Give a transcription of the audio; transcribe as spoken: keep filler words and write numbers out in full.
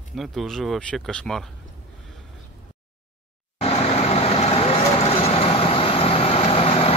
Ну это уже вообще кошмар.